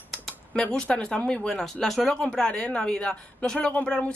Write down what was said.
Me gustan, están muy buenas. Las suelo comprar, ¿eh? En Navidad. No suelo comprar muchas.